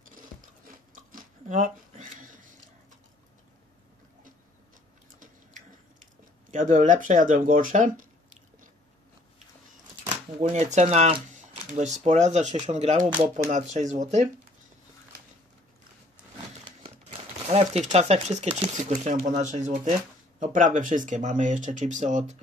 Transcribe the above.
No. Jadłem lepsze, jadłem gorsze. Ogólnie cena dość spora za 60 gramów, bo ponad 6 zł. Ale w tych czasach wszystkie chipsy kosztują ponad 6 zł. No prawie wszystkie. Mamy jeszcze chipsy od